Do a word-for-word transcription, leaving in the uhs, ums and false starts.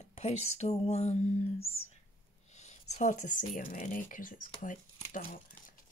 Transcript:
Postal ones. It's hard to see them really because it's quite dark.